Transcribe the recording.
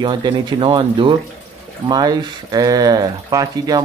Ontem a gente não andou, mas a partir de